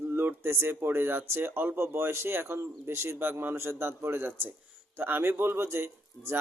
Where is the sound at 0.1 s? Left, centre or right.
Right.